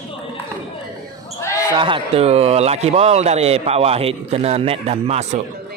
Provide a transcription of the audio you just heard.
Satu lucky ball dari Pak Wahid kena net dan masuk.